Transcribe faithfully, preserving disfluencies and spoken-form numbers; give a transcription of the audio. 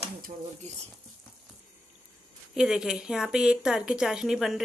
ये देखिए यहाँ पे एक तार की चाशनी बन रही।